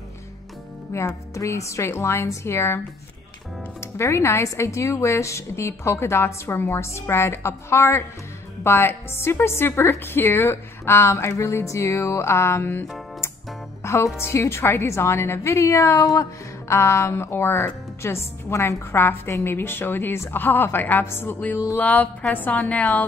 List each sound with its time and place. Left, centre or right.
0.9 s speech: left
3.8 s speech: left
13.8 s a woman's voice: left; by 23.0 s centre